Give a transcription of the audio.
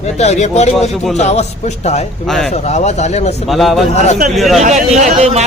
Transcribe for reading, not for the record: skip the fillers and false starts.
त्या रेकॉर्डिंग मध्ये तुमचा आवाज स्पष्ट आहे. तुम्ही असं आवाज आल्या नसेल. मला आवाज क्लिअर. ठीक आहे, ठीक आहे. ते.